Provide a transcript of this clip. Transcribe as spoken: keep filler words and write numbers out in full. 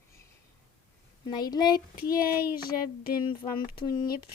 Najlepiej, żebym wam tu nie.